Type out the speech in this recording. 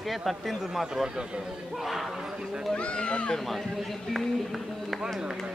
13th ಮಾತ್ರ work ಆಗ್ತದೆ, 13 ಮಾತ್ರ.